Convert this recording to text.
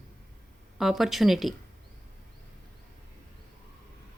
Opportunity.